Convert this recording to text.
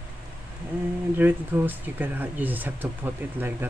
And there it goes. You just have to put it like that.